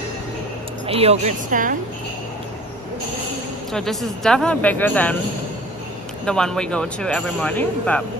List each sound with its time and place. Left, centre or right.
0.8 s a woman's voice: centre
3.7 s speech: centre
6.2 s speech: centre